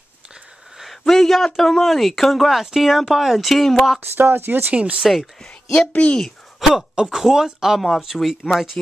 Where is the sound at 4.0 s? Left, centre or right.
Right.